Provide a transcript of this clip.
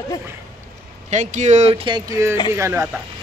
Thank you, thank you. निघालो आता.